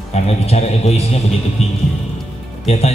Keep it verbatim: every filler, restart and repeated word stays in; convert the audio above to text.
Karena bicara egoisnya begitu tinggi. Dia tanya.